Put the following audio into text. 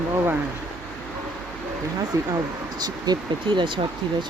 บ่ว่า เดี๋ยวเฮาสิเอาเก็บไปทีละช็อตทีละ